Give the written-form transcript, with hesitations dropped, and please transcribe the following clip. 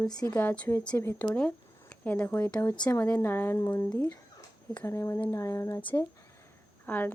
তুলসী গাছ হয়েছে ভেতরে। এ দেখো, এটা হচ্ছে আমাদের নারায়ণ মন্দির, এখানে আমাদের নারায়ণ আছে। আর।